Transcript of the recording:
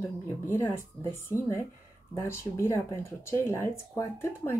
Iubirea de sine, dar și iubirea pentru ceilalți, cu atât mai